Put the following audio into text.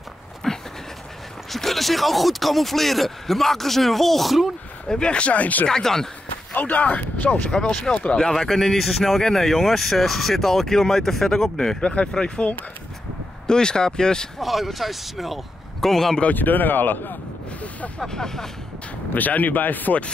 Ze kunnen zich ook goed camoufleren. Dan maken ze hun wol groen en weg zijn ze. Kijk dan. Oh, daar. Zo, ze gaan wel snel trouwens. Ja, wij kunnen niet zo snel rennen, jongens. Ze zitten al een kilometer verderop nu. Weg geen Freek Vonk. Doei, schaapjes. Oh, wat zijn ze snel. Kom, we gaan een broodje döner halen. Ja. We zijn nu bij Fort.